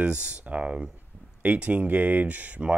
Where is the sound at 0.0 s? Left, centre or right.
Right.